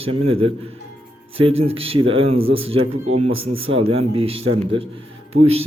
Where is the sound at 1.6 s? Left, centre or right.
Right.